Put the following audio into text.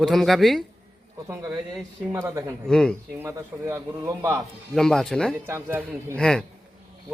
প্রথম গাভী। প্রথম গাভী, এই যে শিং মাথা দেখেন ভাই। শিং মাথা শরীর আর গরু লম্বা আছে। লম্বা আছে না? এই যে চামচা একদম ঢিলা। হ্যাঁ।